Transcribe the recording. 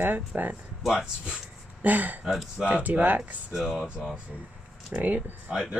But What? That's that. $50. Still, that's awesome. Right?